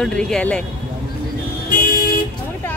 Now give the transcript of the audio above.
അല്ലേ?